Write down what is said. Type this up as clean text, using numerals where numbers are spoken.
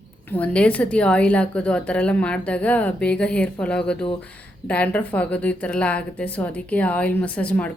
ಒಂದೇ ಸತಿ ಆಯಿಲ್ ಹಾಕೋದು ಆ ಥರ ಎಲ್ಲ ಮಾಡಿದಾಗ ಬೇಗ ಹೇರ್ ಫಾಲ್ ಆಗೋದು, ಡ್ಯಾಂಡ್ರಫ್ ಆಗೋದು ಈ ಥರ ಎಲ್ಲ ಆಗುತ್ತೆ. ಸೊ ಅದಕ್ಕೆ ಆಯಿಲ್ ಮಸಾಜ್.